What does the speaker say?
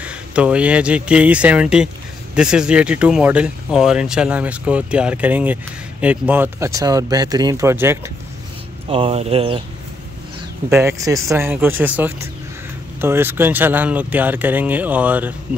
तो ये है जी KE70, this is the 82 model और इंशाल्लाह हम इसको तैयार करेंगे, एक बहुत अच्छा और बेहतरीन प्रोजेक्ट। और बैक से इस तरह है कुछ इस वक्त, तो इसको इंशाल्लाह हम लोग तैयार करेंगे और।